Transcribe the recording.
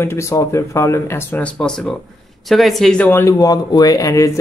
Going to be solve your problem as soon as possible. So guys, here is the only one way, and it's